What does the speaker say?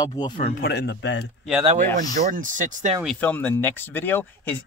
Subwoofer and put it in the bed. Yeah, that way when Jordan sits there and we film the next video, his